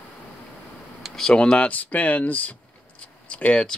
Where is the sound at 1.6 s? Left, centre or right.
Left.